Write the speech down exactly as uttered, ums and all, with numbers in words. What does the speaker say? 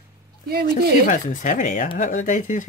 Yeah, we did. two thousand seven here. I thought the date is.